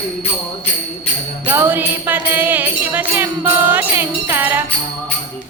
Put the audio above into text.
Shambho Shankara. గౌరీపతయే Shiva Shambho Shankara. Adi.